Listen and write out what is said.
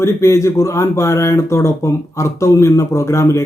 ഒരു പേജ് ഖുർആൻ പാരായണത്തോടൊപ്പം അർത്ഥവും എന്ന പ്രോഗ്രാമിലേക്ക്.